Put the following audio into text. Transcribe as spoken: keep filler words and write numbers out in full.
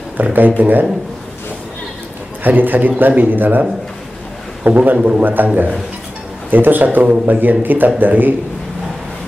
Terkait dengan hadits-hadits Nabi di dalam hubungan berumah tangga. Itu satu bagian kitab dari.